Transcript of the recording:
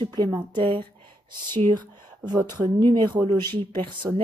Supplémentaire sur votre numérologie personnelle.